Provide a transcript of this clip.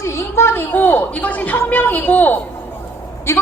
인권이고 이것이 혁명이고.